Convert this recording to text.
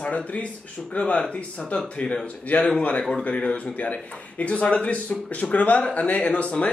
37 શુક્રવારથી સતત થઈ રહ્યો છે. જ્યારે હું આ રેકોર્ડ કરી રહ્યો છું ત્યારે 137 શુક્રવાર અને એનો સમય.